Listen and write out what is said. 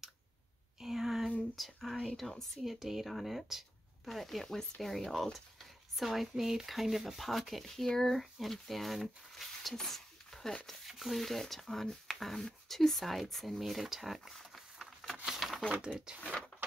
And I don't see a date on it, but it was very old. So I've made kind of a pocket here and then just glued it on two sides and made a tuck, folded.